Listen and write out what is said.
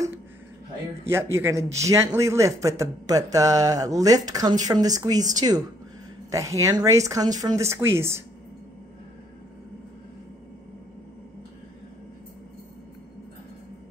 Higher. Yep, you're going to gently lift, but the lift comes from the squeeze too. The hand raise comes from the squeeze.